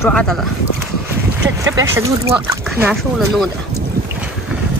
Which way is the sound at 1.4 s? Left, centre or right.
Centre.